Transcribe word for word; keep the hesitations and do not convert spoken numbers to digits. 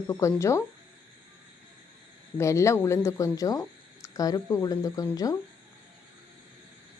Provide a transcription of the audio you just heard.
கொஞ்சம், வெள்ளை உளுந்து கொஞ்சம், கருப்பு உளுந்து கொஞ்சம்.